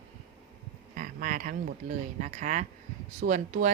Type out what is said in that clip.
มาทั้งหมดเลยนะคะ ส่วนตัว